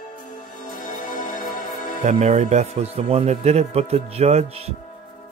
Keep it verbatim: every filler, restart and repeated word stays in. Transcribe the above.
That Mary Beth was the one that did it, but the judge